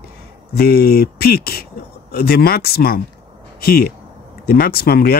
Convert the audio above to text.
The peak, the maximum here, the maximum reaction.